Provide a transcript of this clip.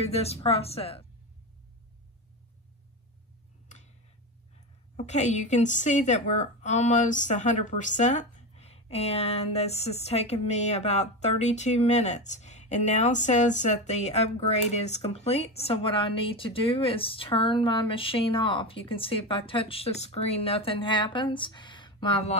This process. Okay, you can see that we're almost 100%, and this has taken me about 32 minutes. It now says that the upgrade is complete, so what I need to do is turn my machine off. You can see if I touch the screen, nothing happens. My